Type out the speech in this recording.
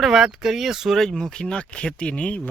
વાત કરીએ સૂરજમુખીના ખેતીની.